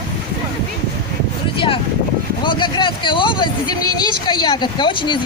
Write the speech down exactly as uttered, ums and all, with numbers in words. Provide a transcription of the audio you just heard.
Друзья, Волгоградская область, земляничка, ягодка. Очень известная.